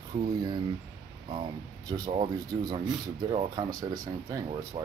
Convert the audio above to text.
Keuilian, just all these dudes on YouTube, they all kind of say the same thing, where it's